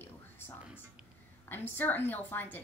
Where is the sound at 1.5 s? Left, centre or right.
Left.